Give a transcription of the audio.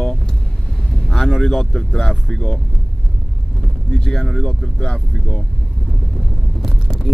Hanno ridotto il traffico. Dice che hanno ridotto il traffico.